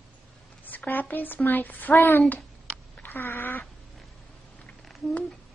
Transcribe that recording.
Scrappy's my friend. Ah.